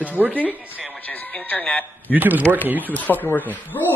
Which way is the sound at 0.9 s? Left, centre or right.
Left.